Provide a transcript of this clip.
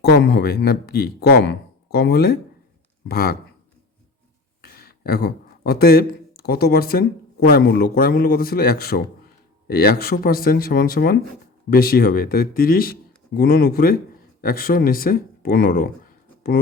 কম হবে না কি কম, কম হলে ভাগ। দেখো, অতএব কত পার্সেন্ট ক্রয় মূল্য, ক্রয় মূল্য কত ছিল 100, এই 100% সমান সমান বেশি হবে, তাহলে 30 গুণন উপরে 100 নিচে 15।